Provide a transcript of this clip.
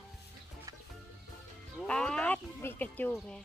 ป๊าด ปิกาจูแหม